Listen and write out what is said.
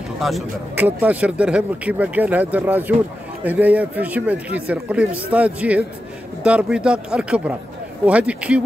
13 درهم. 13 درهم كما قال هذا الرجل هنايا في جمعة كيسر قليم سطات جهة الدار البيضاء الكبرى. وهذه كيوي.